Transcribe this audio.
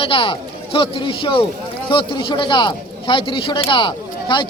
টাকা, 3600, 3600 টাকা, 3700 টাকা।